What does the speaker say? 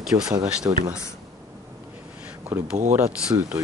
を探しております。これボーラ2と。